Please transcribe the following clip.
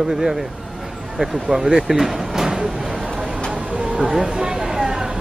Vedere, ecco qua, vedete lì. Così.